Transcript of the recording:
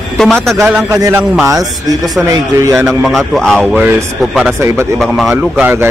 Tumatagal ang kanilang mass dito sa Nigeria ng mga 2 hours kumpara sa iba't ibang mga lugar.